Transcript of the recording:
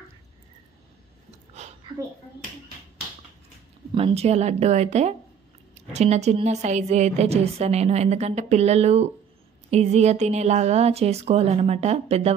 మంచిగా లడ్డు అయితే చిన్న చిన్న సైజు అయితే చేస్తాను నేను, ఎందుకంటే పిల్లలు ఈజీగా తినేలాగా చేసుకోవాలన్నమాట. పెద్ద.